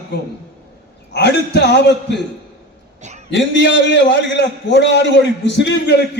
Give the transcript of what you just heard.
அடுத்த ஆபத்து இந்தியாவிலே வாழ்கிற கோடானு கோடி முஸ்லிம்களுக்கு.